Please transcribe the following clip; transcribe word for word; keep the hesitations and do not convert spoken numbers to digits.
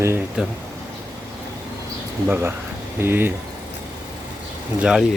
हे इथं बघा, ही जाळी.